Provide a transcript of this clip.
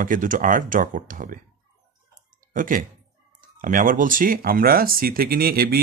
আমাকে দুটো arc draw করতে হবে। ওকে, আমি আবার বলছি, আমরা সি থেকে নিয়ে এবি।